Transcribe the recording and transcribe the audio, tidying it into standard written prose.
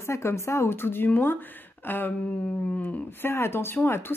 Ça comme ça, ou tout du moins faire attention à tout.